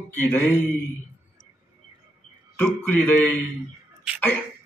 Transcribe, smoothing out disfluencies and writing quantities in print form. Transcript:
टुक्रिँदै टुक्रिँदै।